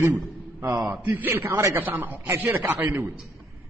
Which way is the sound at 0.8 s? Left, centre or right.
Centre.